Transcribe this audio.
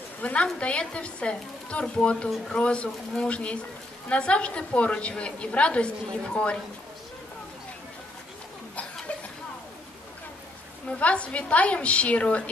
Ви нам даєте все: турботу, розум, мужність. Назавжди поруч ви і в радості, і в горі. Ми вас вітаєм щиро.